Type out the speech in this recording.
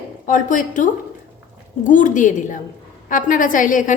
অল্প একটু গুড় দিয়ে দিলাম। আপনারা চাইলে এখানে